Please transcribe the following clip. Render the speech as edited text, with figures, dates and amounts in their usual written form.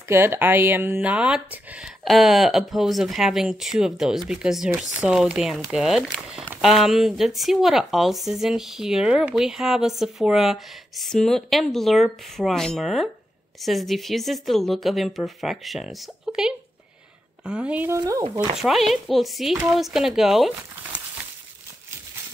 Good. I am not opposed of having two of those because they're so damn good. Let's see what else is in here. We have a Sephora Smooth and Blur Primer. It says diffuses the look of imperfections. Okay. I don't know. We'll try it. We'll see how it's gonna go.